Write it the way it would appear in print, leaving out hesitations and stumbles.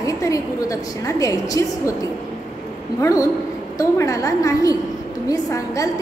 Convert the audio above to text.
काहीतरी गुरुदक्षिणा द्यायचीच होती. म्हणून तो म्हणाला, नाही, तुम्ही सांगाल.